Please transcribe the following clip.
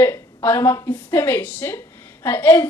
Aramak istemeyişi hani en